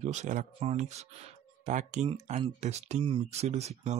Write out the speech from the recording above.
Use electronics packing and testing mixed signal.